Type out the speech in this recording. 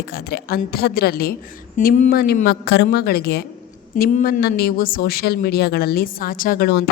ಅಂಥದ್ರಲ್ಲಿ ನಿಮ್ಮ ನಿಮ್ಮ ಕರ್ಮಗಳಿಗೆ ನಿಮ್ಮನ್ನು ನೀವು ಸೋಷಿಯಲ್ ಮೀಡಿಯಾಗಳಲ್ಲಿ ಸಾಚಾಗಳು ಅಂತ.